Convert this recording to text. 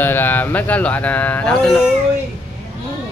Là mấy cái loại là đó.